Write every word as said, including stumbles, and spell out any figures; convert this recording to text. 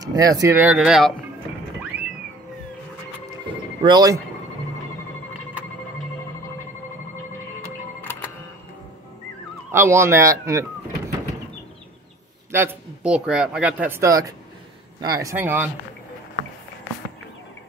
Yeah, see, it aired it out. Really? I won that, and it, that's bullcrap. I got that stuck. Nice, hang on.